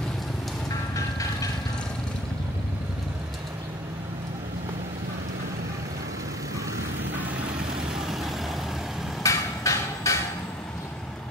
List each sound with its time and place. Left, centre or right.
7.9 s vehicle: centre
9.2 s hammer: left